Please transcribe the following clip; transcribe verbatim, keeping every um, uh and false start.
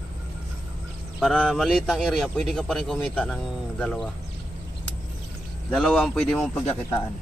Para maliit ang area, pwede ka pa rin kumita ng dalawa. Dalawa ang pwede mong pagkakitaan.